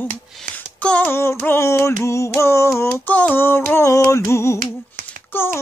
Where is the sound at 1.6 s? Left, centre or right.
Left.